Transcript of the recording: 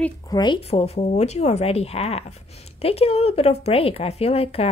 Grateful for what you already have. Taking a little bit of break. I feel like